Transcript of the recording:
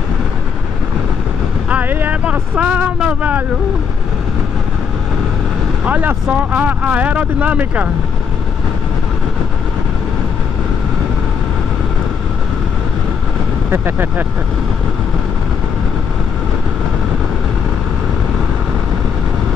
Aí é emoção, meu velho. Olha só a aerodinâmica.